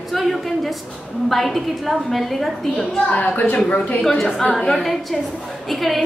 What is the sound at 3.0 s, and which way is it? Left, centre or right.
Speech, left.